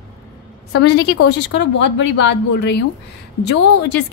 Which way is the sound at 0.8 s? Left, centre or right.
Left.